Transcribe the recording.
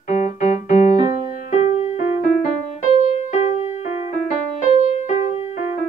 (no speech)